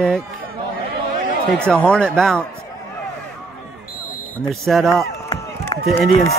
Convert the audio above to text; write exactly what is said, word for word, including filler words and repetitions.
Takes a Hornet bounce. And they're set up to Indians.